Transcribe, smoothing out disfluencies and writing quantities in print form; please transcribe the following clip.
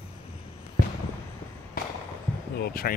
Little train.